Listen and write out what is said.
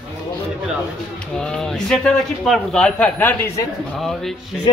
İzzet'e rakip var burada Alper. Nerede İzzet? Abi. İzzet.